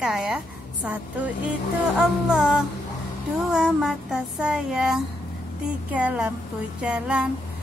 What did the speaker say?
Ya. Satu itu Allah, dua mata saya, tiga lampu jalan.